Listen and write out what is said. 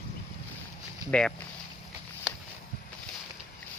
แบบ